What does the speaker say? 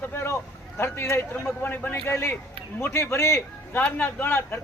પેરો ધરતી થઈ ત્રંબકવાની બની ગયેલી, મુઠ્ઠી ભરી ઝાડના દોણા.